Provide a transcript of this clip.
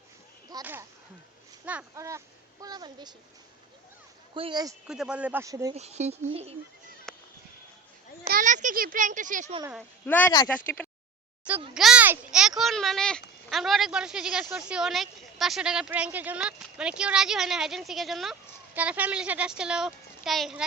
ধাঁধা না, ওরা পোলাপান বেশি। কই গাইস, কইতে পারলে 500 টাকা। তাহলে আজকে কি প্র্যাঙ্কটা শেষ মনে হয়? না গাইস, আজকে। তো গাইস, এখন মানে আমরা অনেক মানুষকে জিজ্ঞাসা করছি অনেক 500 টাকার প্র্যাঙ্কের জন্য, মানে কেউ রাজি হয় না হাইড এন্ড সিকের জন্য। তারা ফ্যামিলির সাথে আসছিল, তাই।